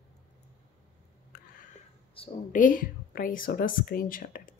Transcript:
So அப்படியே ப்ரைஸோட screenshot எடுத்து.